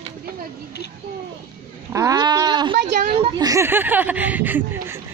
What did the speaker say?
Dia nggak gigit kok. Ah. Mbak, jangan, Mbak.